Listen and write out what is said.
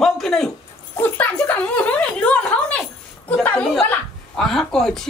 हो कि नहीं हो? कुत्ता जका मुंह नहीं लोल हो नहीं कुत्ता मुंह वाला। अहाँ कहै छी।